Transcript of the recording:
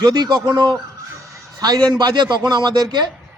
যদি কখনো সাইরেন বাজে তখন আমাদেরকে।